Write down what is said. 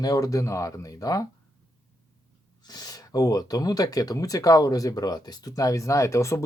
Неординарний, да? От, тому таке, тому цікаво розібратись. Тут навіть, знаєте, особисто.